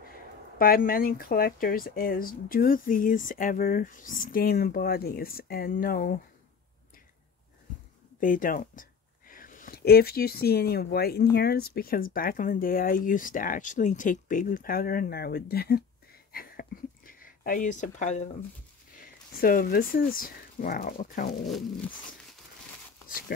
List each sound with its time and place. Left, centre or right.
0.6 s speech: left
8.2 s speech: left
16.3 s a sound: left
18.9 s speech: left
21.5 s zipper: centre